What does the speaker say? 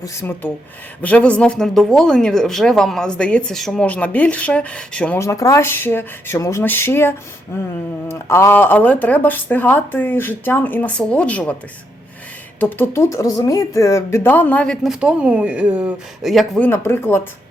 Мету. Вже ви знов невдоволені, вже вам здається, що можна більше, що можна краще, що можна ще. Але треба ж встигати життям і насолоджуватись. Тобто тут, розумієте, біда навіть не в тому, як ви, наприклад,